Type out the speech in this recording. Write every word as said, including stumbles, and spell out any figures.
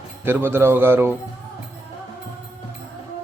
తిరుపతిరావు గారు.